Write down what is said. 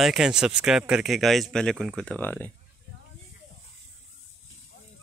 Like and subscribe करके guys bell icon को दबा दें।